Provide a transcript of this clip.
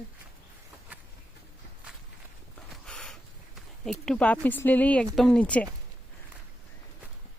একটু পা পিছলেই একদম নিচে।